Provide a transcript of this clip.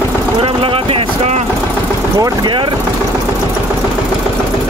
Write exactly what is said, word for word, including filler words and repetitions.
और अब लगाते हैं इसका फोर्थ गियर।